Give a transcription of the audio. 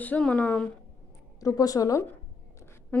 మన రూపోసోలో.